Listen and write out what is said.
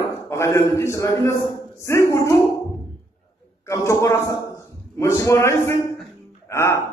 Wakajiandikisha, lakini sasa siku tu kamchokora Mheshimiwa Rais.